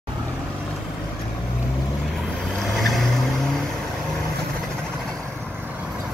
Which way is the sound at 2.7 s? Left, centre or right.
Centre.